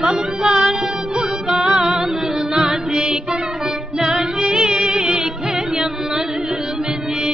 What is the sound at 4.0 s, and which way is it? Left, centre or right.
Music, centre.